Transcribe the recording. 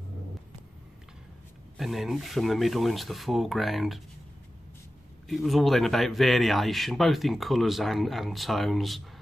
And then from the middle into the foreground, it was all then about variation, both in colours and tones.